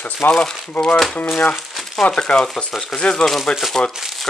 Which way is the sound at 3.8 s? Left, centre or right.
Centre.